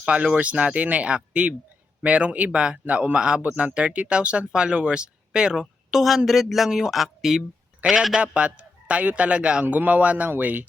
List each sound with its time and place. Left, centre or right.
0.0 s a man's voice: right
8.2 s speech: right
10.2 s speech: right